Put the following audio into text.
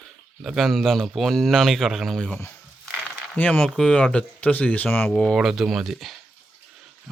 ഇതൊക്കെ എന്താണ് പൊന്നാണ് ഈ കിടക്കണ മുഴുവൻ. ഇനി നമുക്ക് അടുത്ത സീസൺ ആവോളത് മതി.